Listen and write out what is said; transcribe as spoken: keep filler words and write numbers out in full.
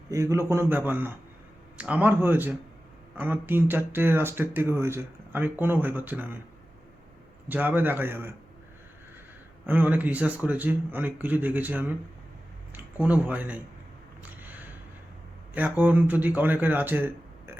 এইগুলো কোনো ব্যাপার না। আমার হয়েছে, আমার তিন চারটে রাষ্ট্রের থেকে হয়েছে, আমি কোনো ভয় পাচ্ছি না। আমি যা হবে দেখা যাবে। আমি অনেক রিসার্চ করেছি, অনেক কিছু দেখেছি, আমি কোনো ভয় নেই। এখন যদি অনেকের আছে।